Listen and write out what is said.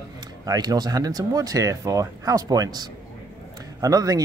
You can also hand in some wood here for house points. Another thing